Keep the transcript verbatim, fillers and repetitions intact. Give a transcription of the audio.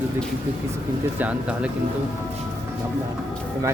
যদি কিন্তু কিছু কিনতে চান তাহলে কিন্তু আপনার।